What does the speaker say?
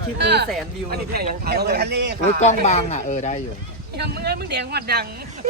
คลิปนี้แสนวิว อันนี้แพ้ยัง แพ้ทะเล อุ้ยกล้องบางอ่ะ เออได้อยู่ อย่ามึงเอ้ยมึงเดียงหวัดดัง